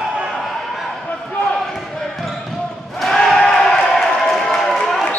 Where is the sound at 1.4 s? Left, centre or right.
Centre.